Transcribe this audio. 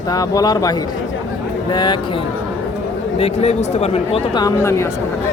তা বলার বাহির। দেখেন, দেখলেই বুঝতে পারবেন কতটা আমদানি আজকে হাটে।